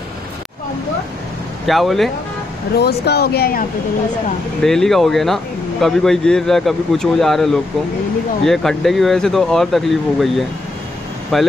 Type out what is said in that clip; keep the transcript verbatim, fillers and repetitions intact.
क्या बोले? रोज का हो गया यहाँ पे तो, रोज का। डेली का हो गया ना, कभी कोई गिर रहा है, कभी कुछ हो जा रहा है लोग को। डेली का हो। ये खड्डे की वजह से तो और तकलीफ हो गई है। पहले।